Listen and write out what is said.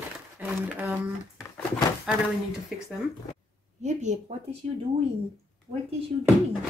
And I really need to fix them. Yep, what is you doing? What is you doing?